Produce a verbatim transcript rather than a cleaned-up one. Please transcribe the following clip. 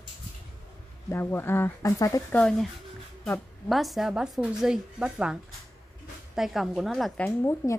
Đào à, Alpha Taker nha. Và bát sẽ là bát Fuji, bát vặn. Tay cầm của nó là cán mút nha.